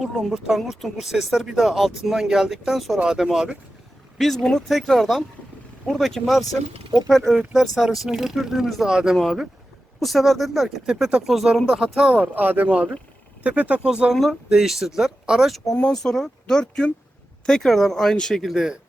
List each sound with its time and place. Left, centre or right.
0.0 s speech: centre
4.2 s speech: centre
10.8 s speech: centre
12.2 s speech: right; by 14.1 s centre
14.1 s speech: centre
15.7 s speech: centre
18.4 s speech: centre